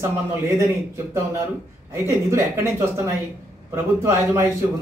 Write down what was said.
సంబంధం లేదని చెప్తా ఉన్నారు. అయితే నిధులు ఎక్కడి నుంచి వస్తున్నాయి? ప్రభుత్వ ఆజమాయిషీ.